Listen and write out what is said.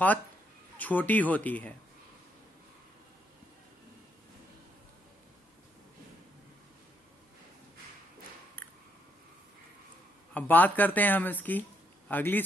बहुत छोटी होती है। अब बात करते हैं हम इसकी अगली।